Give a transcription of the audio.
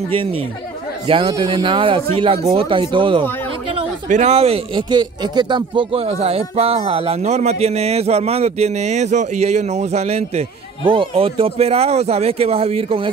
Jenny, ya no tenés nada, así las gotas y todo. Es que lo uso. Pero a ver, es que tampoco, o sea, es paja. La Norma tiene eso, Armando tiene eso y ellos no usan lentes. Vos o te operás o sabés que vas a vivir con eso.